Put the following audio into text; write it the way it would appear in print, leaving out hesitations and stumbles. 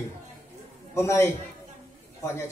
Hôm nay hội nhà.